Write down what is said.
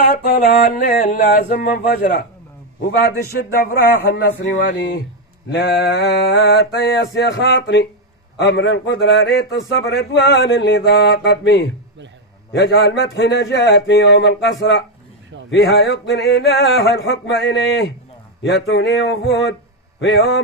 طلع الليل لازم من فجرة، وبعد الشدة افراح النصر وليه. لا تيأس يا خاطري أمر القدرة، ريت الصبر دوال اللي ضاقت به. يجعل مدح نجاة في يوم القصرة، فيها يقضي الإله الحكم إليه. يأتوني وفود في يوم.